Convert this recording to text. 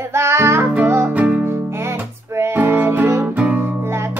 Revival, and it's spreading like